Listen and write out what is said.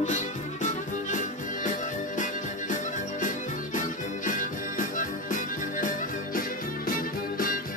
(no speech)